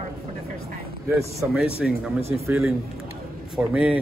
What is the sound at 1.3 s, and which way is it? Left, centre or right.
Speech, centre.